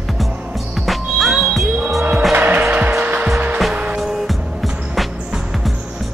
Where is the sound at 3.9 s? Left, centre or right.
Centre.